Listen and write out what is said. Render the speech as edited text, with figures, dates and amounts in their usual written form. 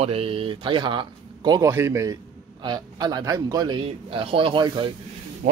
我哋睇下嗰個氣味。阿賴太唔該你開一開佢。我。